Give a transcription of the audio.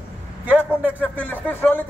Και έχουν εξευτελιστεί σε όλη